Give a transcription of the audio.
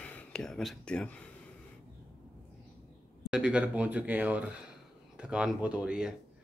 क्या कर सकते हैं आप। अभी घर पहुंच चुके हैं और थकान बहुत हो रही है।